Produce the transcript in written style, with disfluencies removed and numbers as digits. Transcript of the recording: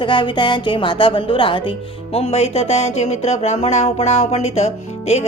गावी तयांचे माता बंधू राहती. मुंबईत तयांचे मित्र ब्राह्मणा उपनाव पंडित ते.